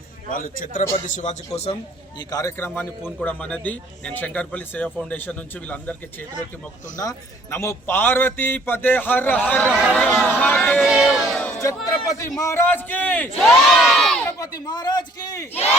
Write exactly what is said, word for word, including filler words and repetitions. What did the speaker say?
వాళ్ళు ఛత్రపతి శివాజీ కోసం ఈ కార్యక్రమాన్ని పూనుకోవడం అనేది నేను శంకర్పల్లి సేవా ఫౌండేషన్ నుంచి వీళ్ళందరికీ చేతులెత్తి మొక్కుతున్నా. నమో పార్వతీ పతే, హర హర హర మహాదేవ్. ఛత్రపతి మహారాజ్ కి, ఛత్రపతి మహారాజ్ కి.